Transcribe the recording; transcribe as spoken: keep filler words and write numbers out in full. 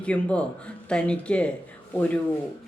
ഇരിക്കുമ്പോൾ തനിക്ക് ഒരു.